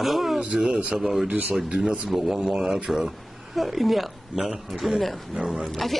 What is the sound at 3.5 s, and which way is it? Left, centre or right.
A woman's voice, centre.